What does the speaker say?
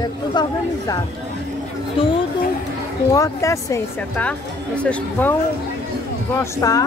É tudo organizado. Tudo com ordem e decência, tá? Vocês vão gostar.